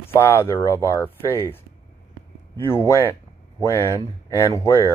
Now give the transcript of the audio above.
Father of our faith, you went when and where.